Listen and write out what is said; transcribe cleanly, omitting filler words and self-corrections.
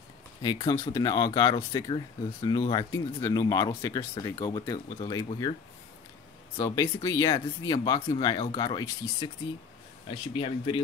It comes with an Elgato sticker. This is the new, I think this is the new model sticker, so they go with it with the label here. So basically, yeah, this is the unboxing of my Elgato HD60. I should be having videos.